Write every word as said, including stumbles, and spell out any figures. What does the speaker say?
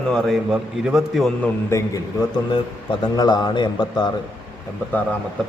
എന്ന് പറയുമ്പം ഇരുപത്തി ഒന്നുണ്ടെങ്കിൽ, ഇരുപത്തൊന്ന് പദങ്ങളാണ് എൺപത്താറ് എൺപത്താറാമത്തെ.